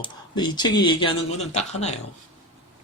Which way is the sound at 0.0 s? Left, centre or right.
Centre.